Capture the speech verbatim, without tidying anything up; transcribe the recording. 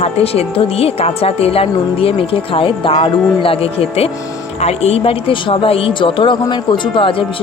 ভাতে সেদ্ধ দিয়ে কাঁচা তেল আর নুন দিয়ে মেখে খায়, দারুণ লাগে খেতে। আর এই বাড়িতে সবাই যত রকমের কচু পাওয়া যায়, বিশেষ।